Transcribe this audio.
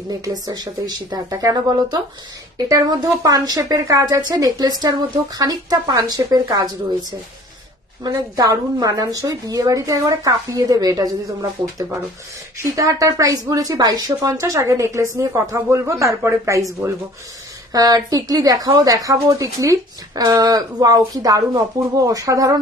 নেকলেসটার সাথে এই সীতাহারটা। কেন বলতো? এটার মধ্যেও পান শেপের কাজ আছে, নেকলেসটার মধ্যেও খানিকটা পান শেপের কাজ রয়েছে, মানে দারুণ মানানসই। বিয়ে বাড়িতে একবারে কাঁপিয়ে দেবে এটা যদি তোমরা পড়তে পারো। সীতাহারটার প্রাইস বলেছি 2250। আগে নেকলেস নিয়ে কথা বলবো, তারপরে প্রাইস বলবো। টিকলি দেখাও, দেখাবো টিকলি। ওয়াও, কি দারুণ, অপূর্ব, অসাধারণ।